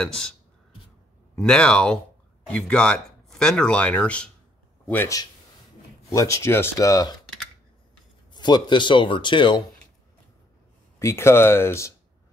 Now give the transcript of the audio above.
Now you've got fender liners, which let's just flip this over too, because